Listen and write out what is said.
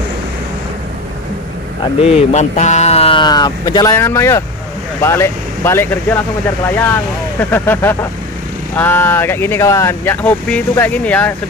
Adi, mantap. Ngejar layangan, Bang, ya. Balik kerja langsung ngejar ke layang. Ah, kayak gini kawan. Ya, hobi itu kayak gini ya.